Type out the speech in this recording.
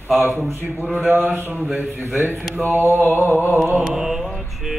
Acum și pururea și în vecii vecilor.